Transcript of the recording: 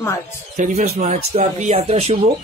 March. 31 March. तो आपकी यात्रा शुभ हो।